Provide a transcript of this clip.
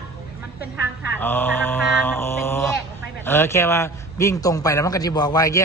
มันเป็นทางผ่าน อ๋อ สารคามมันเป็นแยกออกไปแบบ เออแค่ว่าวิ่งตรงไปแล้วมันก็จะบอกว่าแยก